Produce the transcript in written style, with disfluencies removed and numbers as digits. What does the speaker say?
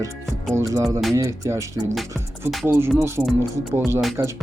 Futbolcularda neye ihtiyaç duyulur? Futbolcu nasıl olunur? Futbolcular kaç